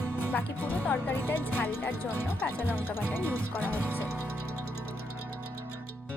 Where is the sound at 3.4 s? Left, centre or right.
Left.